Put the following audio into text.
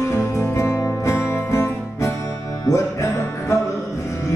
Whatever colors.